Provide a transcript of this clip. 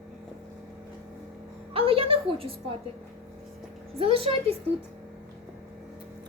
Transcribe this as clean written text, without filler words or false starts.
Але я не хочу спати. Залишайтесь тут.